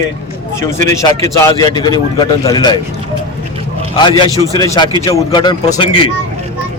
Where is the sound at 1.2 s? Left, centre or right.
Centre.